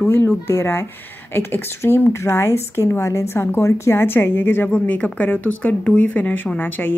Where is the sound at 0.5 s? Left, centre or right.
Left.